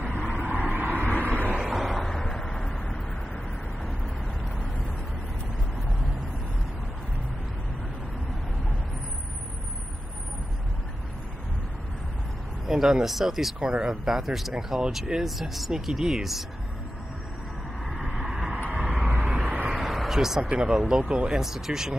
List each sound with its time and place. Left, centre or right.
0.3 s vehicle: right
1.7 s vehicle: centre
2.0 s a sound: centre
12.6 s speech: centre
17.9 s vehicle: centre
19.8 s a sound: centre
20.4 s speech: centre
20.8 s speech: centre
21.1 s speech: centre
21.4 s speech: centre